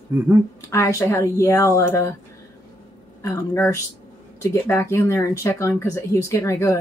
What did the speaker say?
Mm-hmm. I actually had to yell at a nurse to get back in there and check on him because he was getting ready to go.